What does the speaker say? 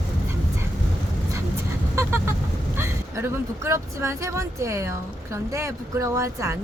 3차, 3차. 여러분, 부끄럽지만 세 번째예요. 그런데 부끄러워하지 않.